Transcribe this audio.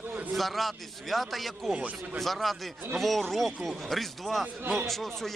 Заради свята якогось, заради Нового року, Різдва, ну що.